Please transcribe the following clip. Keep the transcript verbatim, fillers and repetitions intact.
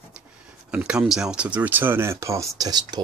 and comes out of the return air path test port.